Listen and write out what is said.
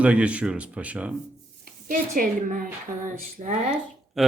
Da geçiyoruz paşam. Geçelim arkadaşlar.